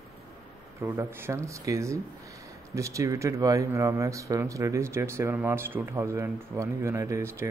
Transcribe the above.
Productions KG. Distributed by Miramax Films. Release date 7 March 2001, United States.